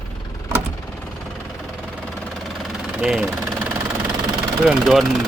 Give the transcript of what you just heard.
นี่ เครื่องยนต์